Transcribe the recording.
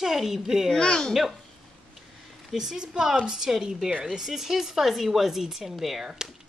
Teddy bear. No. This is Bob's teddy bear. This is his fuzzy wuzzy Timbear.